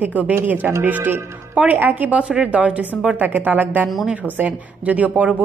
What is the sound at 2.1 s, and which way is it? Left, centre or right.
Speech, right.